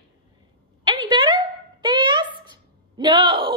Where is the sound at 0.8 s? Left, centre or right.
Centre.